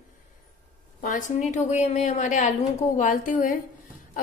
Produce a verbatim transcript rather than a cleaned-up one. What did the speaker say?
पाँच मिनट हो गई हमें हमारे आलूओं को उबालते हुए।